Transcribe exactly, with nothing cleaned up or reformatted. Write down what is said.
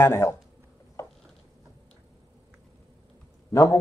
Tannehill. Number